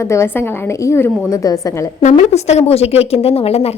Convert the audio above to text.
ദിവസങ്ങളാണ് ഈ ഒരു 3 ദിവസങ്ങൾ. നമ്മൾ പുസ്തകം പൂജയ്ക്ക് വെക്കുന്നത് നമ്മളുടെ.